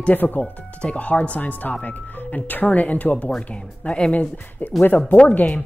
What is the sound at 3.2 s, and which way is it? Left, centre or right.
Speech, centre.